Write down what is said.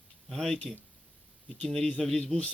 Гайки, які нарізав різьбу.